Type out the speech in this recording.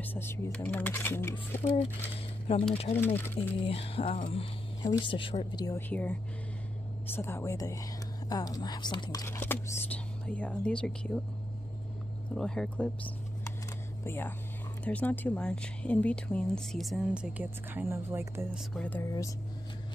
Accessories I've never seen before, but I'm gonna try to make a at least a short video here so that way they I have something to post. But yeah, these are cute little hair clips. But yeah, there's not too much. In between seasons, it gets kind of like this where there's